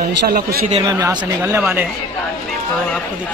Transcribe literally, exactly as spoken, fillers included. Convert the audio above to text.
इंशाअल्लाह कुछ ही देर में हम यहाँ से निकलने वाले हैं, तो आपको दिखा।